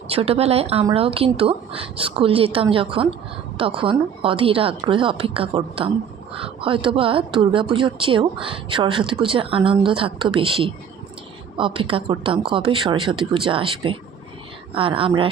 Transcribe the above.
ছোটোবেলায় আমরাও কিন্তু স্কুল যেতাম যখন, তখন অধীর আগ্রহে অপেক্ষা করতাম। হয়তোবা দুর্গা পুজোর চেয়েও সরস্বতী পুজোর আনন্দ থাকতো বেশি। অপেক্ষা করতাম কবে সরস্বতী পূজা আসবে আর আমরা।